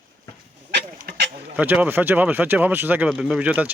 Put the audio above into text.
Feçe feçe feçe feçe feçe feçe.